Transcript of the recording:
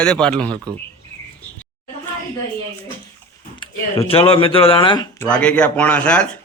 દે પાટલું હરખું. તો ચલો મિત્રો, દાણા વાગે ગયા 6:45.